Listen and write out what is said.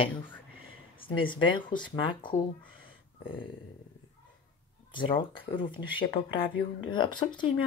Zmysł węchu, smaku, wzrok również się poprawił. Absolutnie nie miałam.